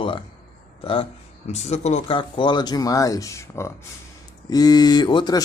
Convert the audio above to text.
tá? Não precisa colocar cola demais, ó. E outras